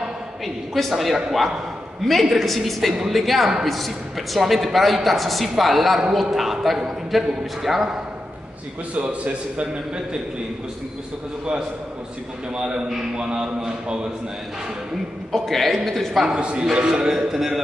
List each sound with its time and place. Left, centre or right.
0.7 s speech: centre
2.9 s a man's voice: centre
3.2 s speech: centre
8.9 s a man's voice: right
12.5 s a man's voice: centre
15.3 s speech: centre
16.3 s a man's voice: centre